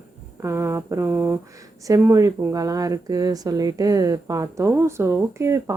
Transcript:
அப்புறம் செம்மொழி பூங்காலாம் இருக்குது சொல்லிட்டு பார்த்தோம். So okay.